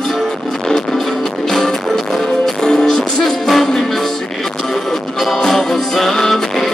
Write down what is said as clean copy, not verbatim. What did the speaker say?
Ще се спомниме всичко отново за миг.